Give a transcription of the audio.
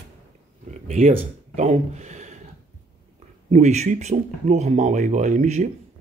Beleza? Então, no eixo Y, normal é igual a mg.